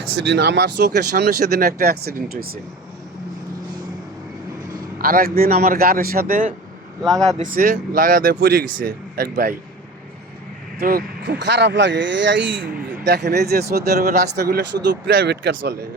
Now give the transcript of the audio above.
Accident আমার চোখের সামনে সেদিন একটা অ্যাক্সিডেন্ট হয়েছে। আর একদিন আমার গাড়ির সাথে লাগা দিছে, লাগা দিয়ে পড়ে গেছে এক ভাই। তো খুব খারাপ লাগে। এই দেখেন, এই যে সৌদি আরবের রাস্তাগুলো শুধু প্রাইভেট কার চলে।